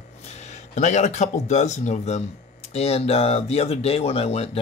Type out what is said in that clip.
And I got a couple dozen of them. And the other day when I went